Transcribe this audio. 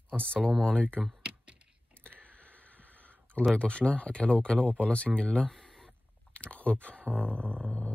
Assalomu alaykum. G'ildirakdoshlar, akalar, ukalar, opalar, singillar. Xo'p.